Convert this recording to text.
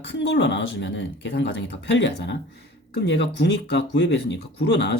큰 걸로 나눠주면은 계산 과정이 더 편리하잖아. 그럼 얘가 9니까 9의 배수니까 9로 나눠.